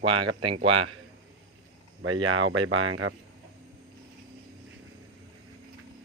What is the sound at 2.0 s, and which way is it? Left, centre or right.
Speech, right.